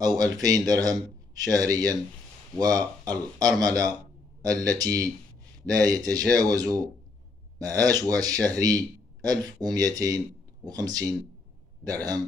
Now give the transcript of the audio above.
أو 2000 درهم شهريا، والأرملة التي لا يتجاوز معاشها الشهري 1250 درهم.